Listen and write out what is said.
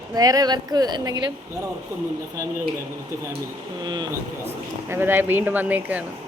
വേറെ വർക്ക് എന്തെങ്കിലും? വേറെ വർക്കൊന്നുമില്ല, ഫാമിലിയുടെ കൂടെ ആയിരുന്നു, വിത്ത് ഫാമിലി. അപ്പോൾ വീണ്ടും വന്നേക്കാണ്.